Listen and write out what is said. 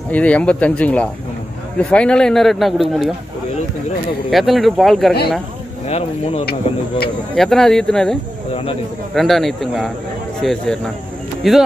இது 85ங்களா? இது ஃபைனலாக என்ன ரேட்னா கொடுக்க முடியும்? ஒரு 75 ரூபா வந்தால் கொடுக்கும். எத்தனை லிட்டர் பால் கறக்குங்கண்ணா? நேரம் 3 வரணும் கண்ணு போக. எத்தனாவது ஈத்துண்ணா இது? அது ரெண்டாம் நீத்து. ரெண்டாம் நீத்துங்களா? சரி சரிண்ணா. இது.